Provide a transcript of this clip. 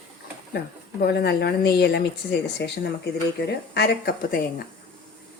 കേട്ടോ. അതുപോലെ നല്ലോണം നെയ്യെല്ലാം മിക്സ് ചെയ്ത ശേഷം നമുക്കിതിലേക്കൊരു അര കപ്പ് തേങ്ങ.